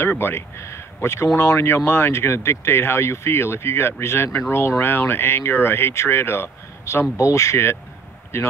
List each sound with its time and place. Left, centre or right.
0.1 s speech: left
1.2 s speech: left
1.9 s speech: left